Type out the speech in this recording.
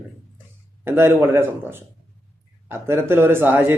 എന്തായാലും വളരെ സന്തോഷം. അത്തരത്തിലൊരു സാഹചര്യം.